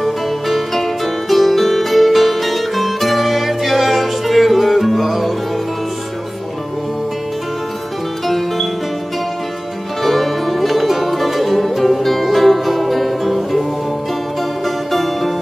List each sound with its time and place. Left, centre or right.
0.0 s music: centre
10.0 s music: centre
14.9 s music: centre